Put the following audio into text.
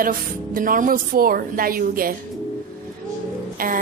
Of the normal 4 that you get.